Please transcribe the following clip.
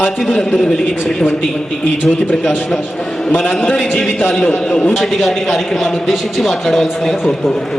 అతిథులందరూ వెలిగించినటువంటి ఈ జ్యోతి ప్రకాశనం మనందరి జీవితాల్లో శెట్టి గారిని కార్యక్రమాన్ని ఉద్దేశించి మాట్లాడవలసిందిగా కోరుతున్నాను.